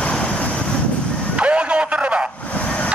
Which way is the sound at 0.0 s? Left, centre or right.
Left.